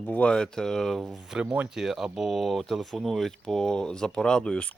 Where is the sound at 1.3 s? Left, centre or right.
Centre.